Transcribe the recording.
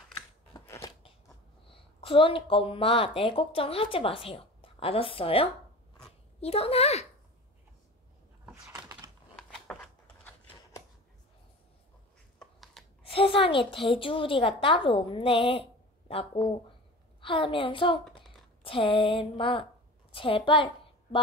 그러니까 엄마 내 걱정하지 마세요. 알았어요? 일어나! 세상에 돼지우리가 따로 없네 라고 하면서 제발.